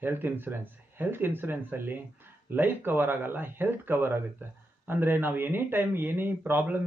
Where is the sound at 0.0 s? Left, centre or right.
Right.